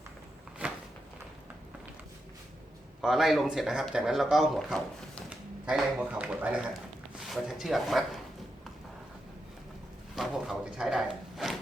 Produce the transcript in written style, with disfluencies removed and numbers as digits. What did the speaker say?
พอไล่ลมเสร็จนะครับ จากนั้นเราก็เอาหัวเข่า ใช้แรงหัวเข่ากดไว้นะฮะก็ใช้เชือกมัด เพราะหัวเข่าจะใช้ได้